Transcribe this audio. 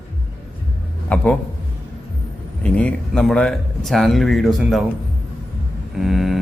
അപ്പോൾ ഇനി നമ്മുടെ ചാനൽ വീഡിയോസ് ഉണ്ടാവും.